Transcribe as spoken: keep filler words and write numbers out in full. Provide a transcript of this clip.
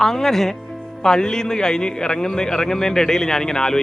അങ്ങനെ പള്ളിയിൽ നിന്ന് കഴിഞ്ഞ് ഇറങ്ങുന്ന ഇറങ്ങുന്നതിന്റെ ഇടയിൽ ഞാനിങ്ങനെ ആലോചിക്കും.